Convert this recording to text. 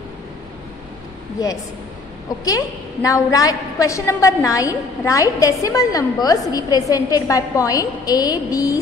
Yes. Okay. Now write question number 9. Write decimal numbers represented by point A, B,